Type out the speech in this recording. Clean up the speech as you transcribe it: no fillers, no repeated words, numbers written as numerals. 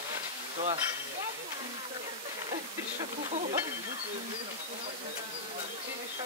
Что? Перешагнула.